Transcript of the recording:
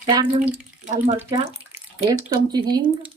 4 નંગ લાલ મરચાં, 1 ચમચી હિંગ.